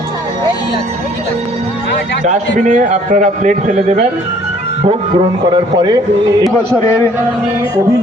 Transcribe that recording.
ডাস্টবিনে আপনারা প্লেট ফেলে দেবেন ভোগ গ্রহণ করার পরে। এই বছরের।